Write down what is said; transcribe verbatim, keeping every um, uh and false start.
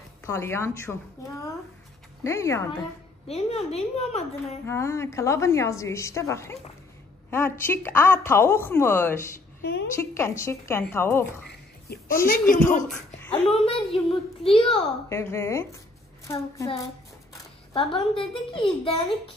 Palyanço. Ya. Ne adı? Bilmiyorum, bilmiyorum adını. Ha, Club'ın yazıyor işte, bakayım. Ha, chick, aa tavukmuş. Hı? Chicken, chicken, tavuk. Onlar yumurt. Ama onlar yumurtluyor. Evet. Tavuklar. Babam dedi ki dernek.